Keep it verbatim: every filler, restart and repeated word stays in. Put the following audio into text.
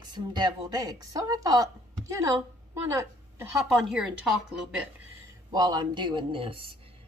Some deviled eggs. So I thought, you know, why not hop on here and talk a little bit while I'm doing this.